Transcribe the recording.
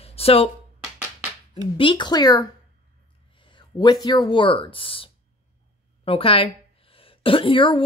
So be clear with your words, okay? Your